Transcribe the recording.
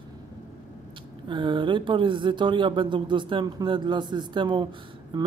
Repozytoria będą dostępne dla systemu.